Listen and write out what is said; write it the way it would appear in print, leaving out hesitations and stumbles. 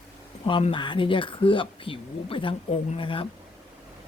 ความหนาที่จะเคลือบผิวไปทั้งองค์นะครับ